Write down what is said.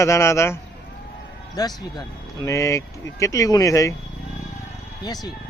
ધાણા હતા? 10 વીઘા. અને કેટલી ગુણી થઈ? 80.